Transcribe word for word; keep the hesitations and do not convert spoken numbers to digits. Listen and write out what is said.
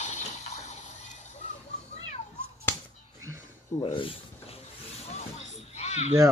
Like, Yeah.